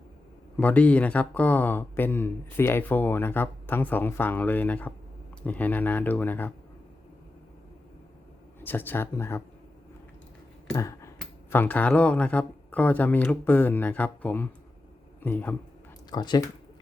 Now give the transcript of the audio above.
Body นะครับก็เป็น CI4 นะครับ ทั้งสองฝั่งเลยนะครับ นี่ให้นานาดูนะครับ ชัดๆนะครับ ฝั่งขาลอกนะครับ ก็จะมีลูกปืนนะครับผม นี่ครับก็เช็ค